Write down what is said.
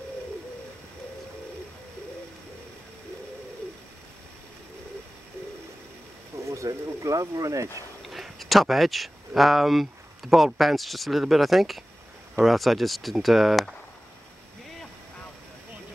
What was it, a little glove or an edge? Top edge. The ball bounced just a little bit, I think, or else I just didn't.